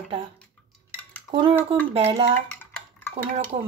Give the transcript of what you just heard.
কোনো রকম বেলা, কোনো রকম।